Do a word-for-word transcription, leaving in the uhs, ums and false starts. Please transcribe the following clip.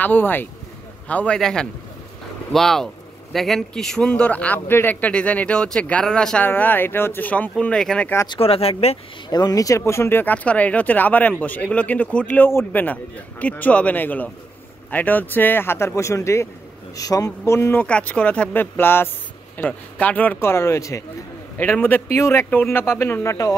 হাবু ভাই, হাবু ভাই দেখেন, ওয়াও, দেখেন কি সুন্দর আপডেট একটা ডিজাইন। এটা হচ্ছে গারারা সারারা, এটা হচ্ছে সম্পূর্ণ এখানে কাজ করা থাকবে এবং নিচের পোর্শনটিও কাজ করা। এটা হচ্ছে রাবার এমবস, এগুলো কিন্তু খুঁটলেও উঠবে না, কিচ্ছু হবে না এগুলো। আর এটা হচ্ছে হাতার পোর্শনটি সম্পূর্ণ কাজ করা থাকবে, প্লাস কাটওয়ার্ক করা রয়েছে। এটার মধ্যে পিওর একটা ওড়না পাবেন, ওড়নাটা।